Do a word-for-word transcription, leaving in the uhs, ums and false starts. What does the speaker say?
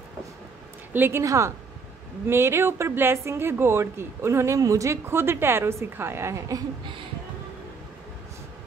लेकिन हाँ, मेरे ऊपर ब्लेसिंग है गॉड की, उन्होंने मुझे खुद टैरो सिखाया है।